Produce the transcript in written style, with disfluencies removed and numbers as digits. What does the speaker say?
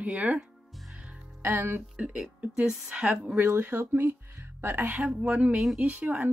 Here, and this have really helped me. But I have one main issue, and